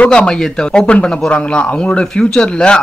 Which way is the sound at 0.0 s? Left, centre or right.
Left.